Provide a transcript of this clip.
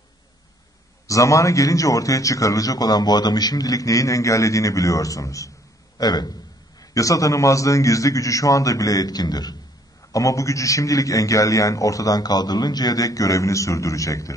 Zamanı gelince ortaya çıkarılacak olan bu adamı şimdilik neyin engellediğini biliyorsunuz. Evet, yasa tanımazlığın gizli gücü şu anda bile etkindir. Ama bu gücü şimdilik engelleyen ortadan kaldırılıncaya dek görevini sürdürecektir.